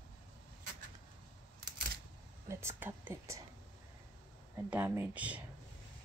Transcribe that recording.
Let's cut it. The damage.